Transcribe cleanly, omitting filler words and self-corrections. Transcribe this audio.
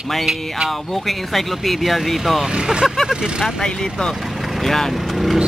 May walking encyclopedia dito. Si Tatay Lito. Ayan.